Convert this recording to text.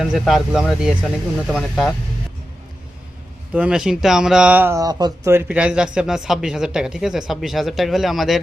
যে তারগুলো আমরা দিয়েছি অনেক উন্নত মানের তার। তো এই মেশিনটা আমরা আপাতত এর প্রাইস রাখছি আপনার 26,000 টাকা, ঠিক আছে। 26,000 টাকা হলে আমাদের।